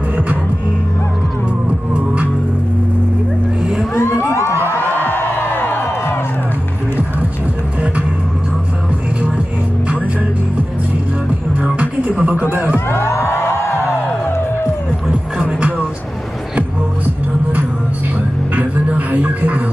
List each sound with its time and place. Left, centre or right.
4.3 s a sound: left
4.9 s music: left
11.6 s music: right
12.7 s music: left
17.0 s music: right